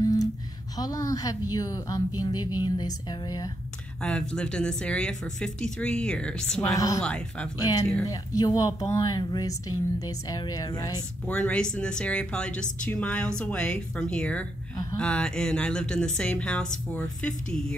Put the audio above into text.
How long have you been living in this area? I've lived in this area for 53 years. My whole life I've lived here. You were born and raised in this area, right? Yes, born and raised in this area, probably just 2 miles away from here. And I lived in the same house for 50 years.